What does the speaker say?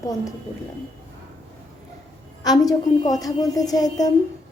বন্ধ করলাম। আমি যখন কথা বলতে চাইতাম,